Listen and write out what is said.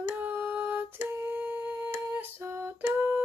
La, ti, so, do.